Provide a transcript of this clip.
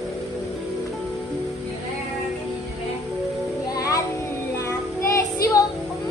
Dạ là cái siêu.